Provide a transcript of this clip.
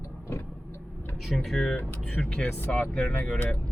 Çünkü Türkiye saatlerine göre.